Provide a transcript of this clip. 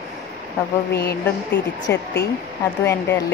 അപ്പോൾ വീണ്ടും തിരിച്ചെത്തി. അതും എന്റെ.